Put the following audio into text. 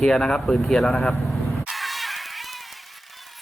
ลียร์นะครับ ปืนเคลียร์แล้วนะครับ